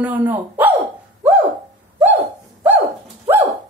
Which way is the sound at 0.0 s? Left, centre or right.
Centre.